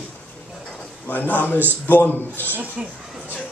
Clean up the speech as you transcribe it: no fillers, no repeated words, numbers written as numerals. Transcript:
Mein Name ist Bond.